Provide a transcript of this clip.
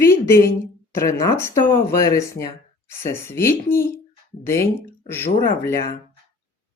Свій день 13 вересня, Всесвітній день журавля.